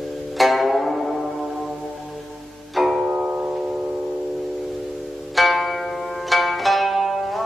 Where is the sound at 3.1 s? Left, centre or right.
Right.